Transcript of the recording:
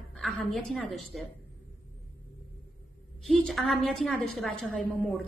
اهمیتی نداشته، هیچ اهمیتی نداشته بچه های ما.